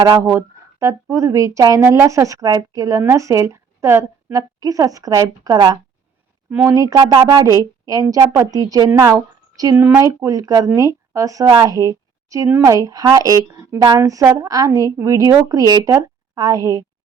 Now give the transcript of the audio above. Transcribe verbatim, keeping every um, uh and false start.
आहोत. तत्पूर्वी चॅनलला सबस्क्राईब केलं नसेल तर नक्की सबस्क्राईब करा. मोनिका दाभाडे यांच्या पतीचे नाव चिन्मय कुलकर्णी असं आहे. चिन्मय हा एक डान्सर आणि व्हिडिओ क्रिएटर आहे.